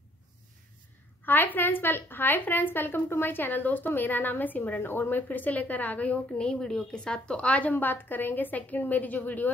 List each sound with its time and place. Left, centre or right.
1.2 s a woman's voice: left
7.7 s a woman's voice: left